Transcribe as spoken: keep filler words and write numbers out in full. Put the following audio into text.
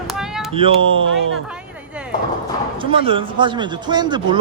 이야. 다행이다, 다행이다, 이제. 좀만 더 연습하시면 이제 two hand 볼로.